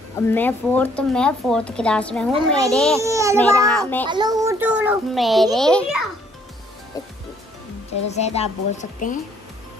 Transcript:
मैं fourth class में हूँ। मेरे चलो शायद आप बोल सकते हैं।